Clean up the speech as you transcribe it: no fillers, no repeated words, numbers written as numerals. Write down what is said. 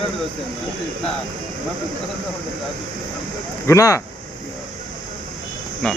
గుణ.